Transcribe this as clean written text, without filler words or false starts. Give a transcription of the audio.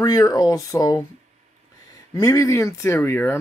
Rear also. Maybe the interior.